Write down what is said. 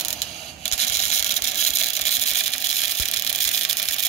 (no speech)